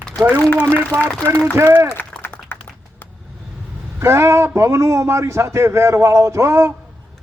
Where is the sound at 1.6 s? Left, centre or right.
Right.